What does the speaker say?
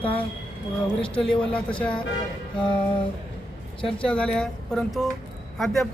आता वरिष्ठ लेवलला तशा चर्चा झाल्या, परंतु अद्याप.